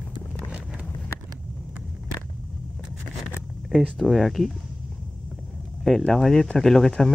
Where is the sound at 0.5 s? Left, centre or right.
Right.